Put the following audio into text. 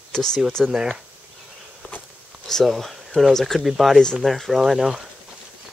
To see what's in there. So, who knows, there could be bodies in there for all I know.